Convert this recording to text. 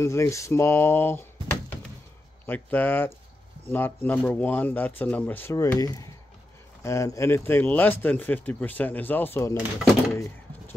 Anything small like that, not number 1, that's a number 3. And anything less than 50% is also a number 3.